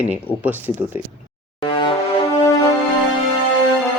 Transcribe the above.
उपस्थित होते.